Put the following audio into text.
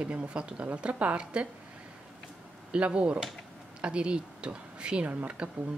Abbiamo fatto dall'altra parte, lavoro a diritto fino al marcapunto.